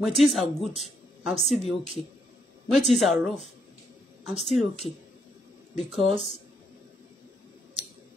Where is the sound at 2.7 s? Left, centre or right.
Centre.